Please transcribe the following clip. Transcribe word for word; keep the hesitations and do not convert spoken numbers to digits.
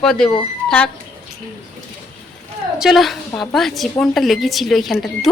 দেবো, থাক। চলো বাবা, জীবনটা লেগেছিল এইখানটাতে।